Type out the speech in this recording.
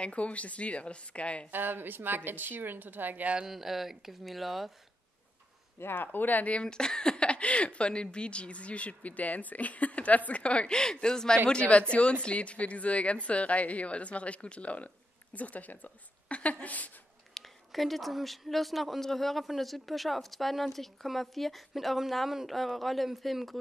Ein komisches Lied, aber das ist geil. Ich mag Ed Sheeran total gern, Give Me Love. Ja, oder nehmt von den Bee Gees, You Should Be Dancing. Das ist mein Motivationslied für diese ganze Reihe hier, weil das macht echt gute Laune. Sucht euch eins aus. Könnt ihr zum Schluss noch unsere Hörer von der Südpusher auf 92,4 mit eurem Namen und eurer Rolle im Film grüßen?